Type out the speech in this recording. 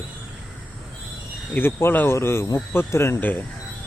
இது போல் ஒரு 32.